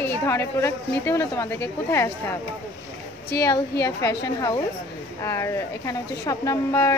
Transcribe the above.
এই ধরনের প্রোডাক্ট নিতে হলে তোমাদেরকে কোথায় আসতে হবে? J আলহিয়া fashion house. আর এখানে হচ্ছে শপ নাম্বার।